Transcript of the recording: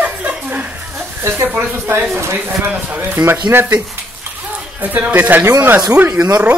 Es que por eso está eso, güey. Ahí van a saber. Imagínate. Te salió uno azul y uno rosa.